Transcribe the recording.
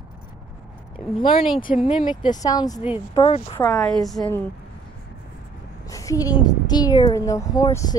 Learning to mimic the sounds of the bird cries and feeding the deer and the horses.